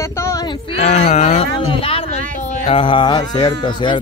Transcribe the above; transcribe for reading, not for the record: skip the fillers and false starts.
Todos en fila, para modelarlo y todo eso. Ajá, cierto, cierto.